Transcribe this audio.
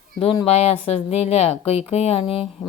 दोन बाया सजलेल्या, कैकई आणि.